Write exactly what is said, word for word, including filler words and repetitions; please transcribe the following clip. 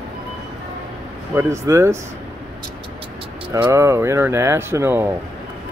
What is this? Oh, international.